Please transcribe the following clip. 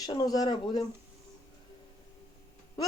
Зараз будемо.